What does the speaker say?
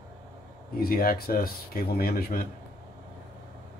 Easy access, cable management.